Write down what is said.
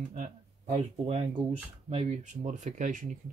At posable angles, maybe some modification you can